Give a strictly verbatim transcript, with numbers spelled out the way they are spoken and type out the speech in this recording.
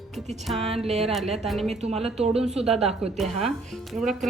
किती छान लेअर आल्यात आणि मी तुम्हाला तोडून सुद्धा दाखवते. हा एवढा.